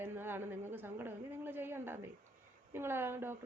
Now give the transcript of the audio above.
എന്നതാണ് നിങ്ങൾക്ക് സങ്കടമെങ്കിൽ നിങ്ങൾ ചെയ്യണ്ടെന്നേ. നിങ്ങൾ ഡോക്ടർ.